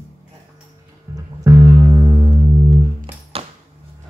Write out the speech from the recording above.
(no speech)